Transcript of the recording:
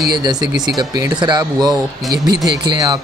है जैसे किसी का पेंट ख़राब हुआ हो, ये भी देख लें आप।